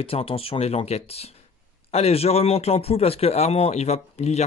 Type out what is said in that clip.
Mettez en tension les languettes. Allez, je remonte l'ampoule parce que Armand, il y